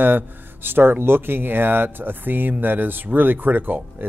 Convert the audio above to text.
To start looking at a theme that is really critical.